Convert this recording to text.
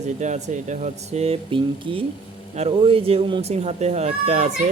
যেটা আছে এটা হচ্ছে পিঙ্কি। আর ওই যে উমং সিং হাতে একটা আছে।